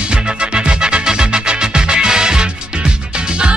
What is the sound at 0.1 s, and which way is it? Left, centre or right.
Music, right.